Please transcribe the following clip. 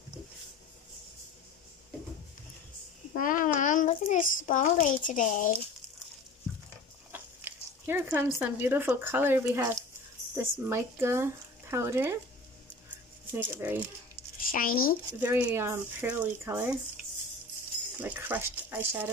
Wow, Mom, look at this spa day today. Here comes some beautiful color. We have this mica powder. Let's make it very shiny, very pearly color, like crushed eyeshadow.